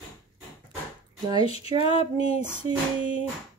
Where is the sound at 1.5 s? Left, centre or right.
Left.